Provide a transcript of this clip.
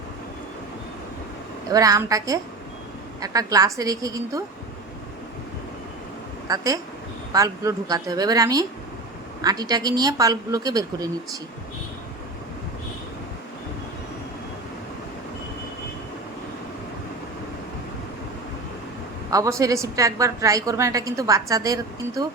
এবারে আমটাকে একটা গ্লাসে রেখে কিন্তু তাতে পাল্পগুলো ঢুকাতে হবে। এবারে আমি আটিটাকে নিয়ে পাল্পগুলোকে বের করে নিচ্ছি। অবশ্যই রেসিপিটা একবার ট্রাই করবেন, এটা কিন্তু বাচ্চাদের কিন্তু।